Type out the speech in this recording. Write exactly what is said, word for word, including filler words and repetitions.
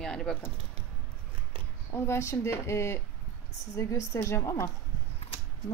Yani bakın. Onu ben şimdi e, size göstereceğim ama.